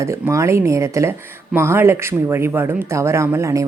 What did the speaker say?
மாலை நேரத்தில் மகாலட்சுமி வழிபாடும் தவறாமல் அனைவரும்.